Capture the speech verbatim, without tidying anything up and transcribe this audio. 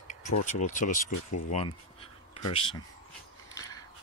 Portable telescope for one person.